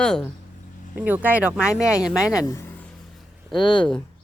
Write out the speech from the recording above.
อ มันอยู่ใกล้ดอกไม้แม่เห็นไหมนั่น เออ